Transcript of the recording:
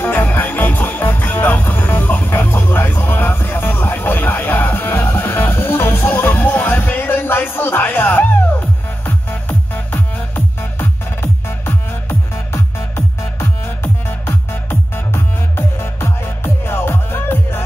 还没醉，听到敢出来说啊，下次还会来啊！古董说什么还没人来试台啊！